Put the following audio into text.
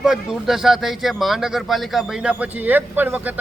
જ દુર્દશા થઈ છે. મહાનગરપાલિકા બન્યા પછી એક પણ વખત.